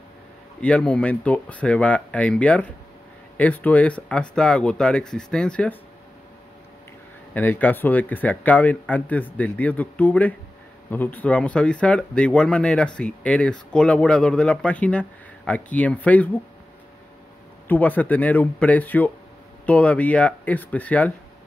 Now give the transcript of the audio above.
Y al momento se va a enviar. Esto es hasta agotar existencias. En el caso de que se acaben antes del 10 de octubre, nosotros te vamos a avisar. De igual manera, si eres colaborador de la página aquí en Facebook, tú vas a tener un precio todavía especial.